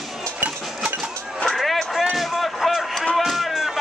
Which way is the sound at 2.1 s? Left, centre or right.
Centre.